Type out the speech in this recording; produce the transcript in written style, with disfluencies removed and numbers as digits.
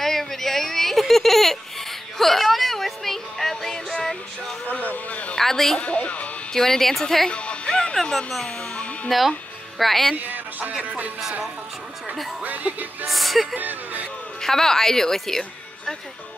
You're videoing me. Can y'all do it with me, Adley and Ryan? Adley, do you want to dance with her? No? Ryan? I'm getting 40% off on shorts right now. How about I do it with you? Okay.